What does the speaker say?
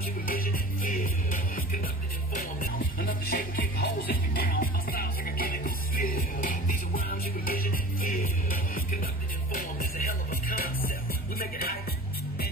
You can vision and feel. Conducted and formed now. Enough to shake and kick holes in your ground. My style's like a chemical spill. These are rhymes you can vision and feel. Conducted and formed. That's a hell of a concept. We make it hype.